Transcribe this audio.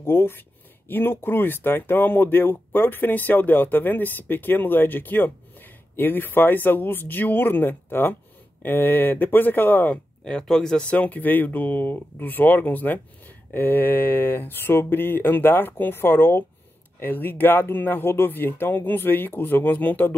Golf e no Cruze, tá? Então é um modelo, qual é o diferencial dela? Tá vendo esse pequeno LED aqui, ó? Ele faz a luz diurna, tá? Depois daquela atualização que veio dos órgãos, né? Sobre andar com o farol ligado na rodovia. Então alguns veículos, algumas montadoras